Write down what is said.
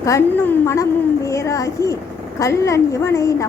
கண்ணும் மனமும் வேறாகி கள்ளன் இவனை.